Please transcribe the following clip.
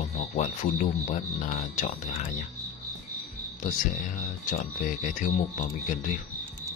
Hoặc bạn full DOM, bạn chọn thứ hai nhé. Tôi sẽ chọn về cái thư mục mà mình cần lưu.